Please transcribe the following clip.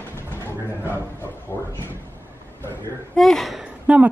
We're gonna have a porch right here. Not much.